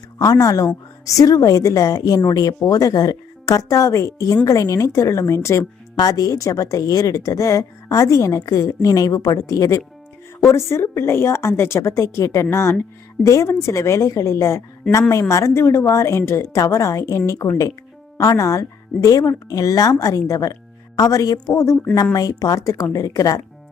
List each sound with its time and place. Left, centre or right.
0.2 s a woman's voice: left
6.0 s a woman's voice: left
10.5 s a woman's voice: left
21.5 s a woman's voice: left
22.1 s a woman's voice: left